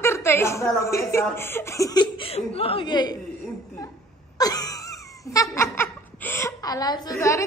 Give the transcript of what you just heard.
Dirtay. Ma ogey. Intii. Alaasadaari.